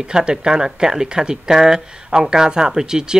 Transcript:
ខិតទៅកាន់អគ្គលេខាធិការអង្គការសហប្រជាជាតិ។